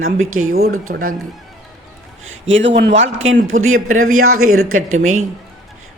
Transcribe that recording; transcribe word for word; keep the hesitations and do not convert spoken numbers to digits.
நம்பிக்கையோடு தொடங்கு. இது உன் வாழ்க்கையின் புதிய பிறவியாக இருக்கட்டுமே.